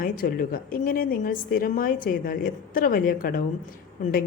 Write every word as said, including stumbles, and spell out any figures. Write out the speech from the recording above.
ചൊല്ലുക. ഇങ്ങനെ നിങ്ങൾ സ്ഥിരമായി ചെയ്താൽ എത്ര വലിയ കടവും ഉണ്ടെങ്കിലും.